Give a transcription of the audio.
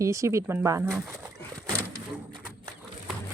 ถีชีวิตบ้านๆ เฮา